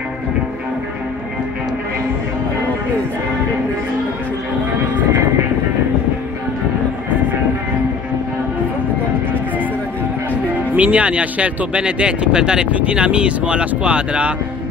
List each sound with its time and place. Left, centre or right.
10.8 s speech: right